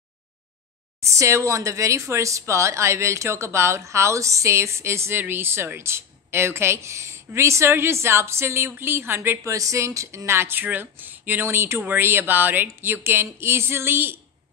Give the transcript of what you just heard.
So on the very first part, I will talk about how safe is the Resurge. Okay, Resurge is absolutely 100% natural. You don't need to worry about it. You can easily